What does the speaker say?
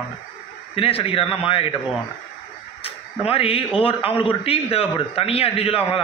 தினேஷ் அடிக்கிறாருன்னா மாயா கிட்ட போவாங்க. இந்த மாதிரி ஒவ்வொரு அவங்களுக்கு ஒரு டீம் தேவைப்படுது. தனியாக இண்டிவிஜுவலாக அவங்களால.